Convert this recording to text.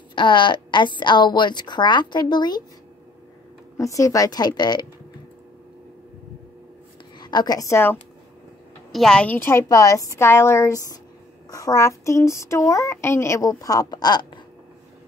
SL Woods Craft, I believe. Let's see if I type it. Okay, so, yeah, you type Skylar's Crafting Store, and it will pop up.